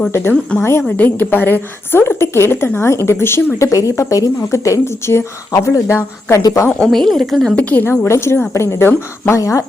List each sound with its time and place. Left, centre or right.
0.6 s a woman's voice: left
0.9 s a woman's voice: centre; by 6.7 s left
6.7 s a woman's voice: centre
7.5 s a woman's voice: centre
8.0 s a woman's voice: left
9.4 s a woman's voice: left